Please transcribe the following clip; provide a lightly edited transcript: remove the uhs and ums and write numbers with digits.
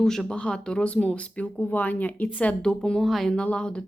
Дуже багато розмов, спілкування, і це допомагає налагодити.